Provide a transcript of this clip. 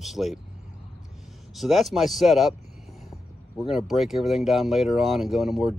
Sleep. So that's my setup. We're going to break everything down later on and go into more